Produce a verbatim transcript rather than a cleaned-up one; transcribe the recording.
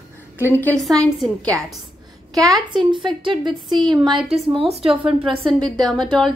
Clinical signs in cats. Cats infected with C. immitis most often present with dermatological